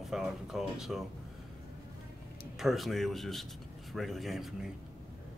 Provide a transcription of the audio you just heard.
Fouls were called. So personally, it was just a regular game for me.